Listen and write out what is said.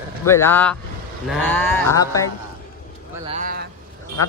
બોલ હા. ના. હા પાડ. બોલા. હા.